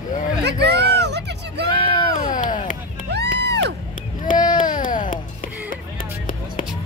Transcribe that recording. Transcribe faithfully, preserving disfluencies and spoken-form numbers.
Good girl! Look at you go! Yeah! Woo! Yeah!